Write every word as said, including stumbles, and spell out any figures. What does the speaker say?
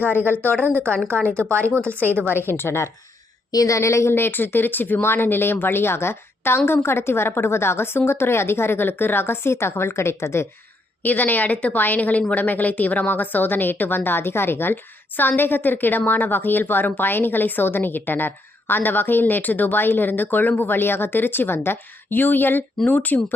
அதிகாரிகள் தொடர்ந்து கண்காணித்து பறிமுதல் செய்து வருகின்றனர். இந்த நிலையில் நேற்று திருச்சி விமான நிலையம் வழியாக தங்கம் கடத்தி வரப்படுவதாக சுங்கத்துறை அதிகாரிகளுக்கு ரகசிய தகவல் கிடைத்தது. இதனை அடுத்து பயணிகளின் உடைமைகளை தீவிரமாக சோதனையிட்டு வந்த அதிகாரிகள் சந்தேகத்திற்கிடமான வகையில் வரும் பயணிகளை சோதனையிட்டனர். அந்த வகையில் நேற்று துபாயிலிருந்து கொழும்பு வழியாக திருச்சி வந்த யுஎல் நூற்றி.